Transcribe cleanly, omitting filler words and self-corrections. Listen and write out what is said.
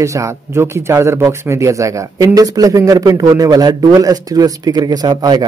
के साथ, जो कि चार्जर बॉक्स में दिया जाएगा। In display fingerprint होने वाला है, dual stereo speaker के साथ आएगा।